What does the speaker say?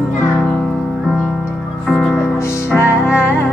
Shall.